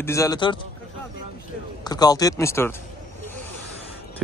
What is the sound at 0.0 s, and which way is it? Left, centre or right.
Speech, centre.